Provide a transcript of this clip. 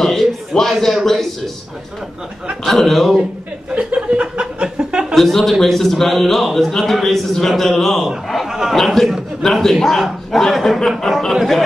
Why is that racist? I don't know. There's nothing racist about it at all. There's nothing racist about that at all. Nothing. Nothing. No.